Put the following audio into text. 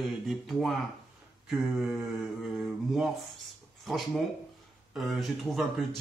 Des points que moi, franchement, je trouve un peu.